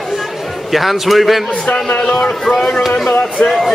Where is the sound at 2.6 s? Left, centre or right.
Left.